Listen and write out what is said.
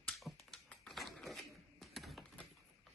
Hop.